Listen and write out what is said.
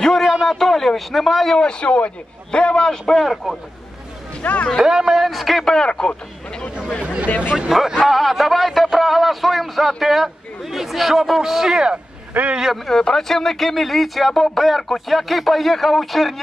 Юрій Анатолійович, немає його сьогодні. Де ваш Беркут? Де Менський Беркут? Ага, давайте проголосуємо за те, щоб всі працівники міліції або Беркут, який поїхав у Чернігів.